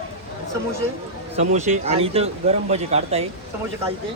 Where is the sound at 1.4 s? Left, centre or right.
Right.